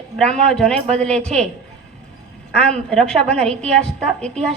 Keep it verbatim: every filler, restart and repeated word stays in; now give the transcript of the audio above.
બ્રાહ્મણો જનોઈ બદલે છે. આમ રક્ષાબંધન ઇતિહાસ ઇતિહાસ.